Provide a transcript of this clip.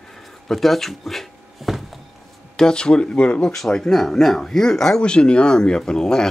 But that's what it looks like now. Now, here, I was in the Army up in Alaska.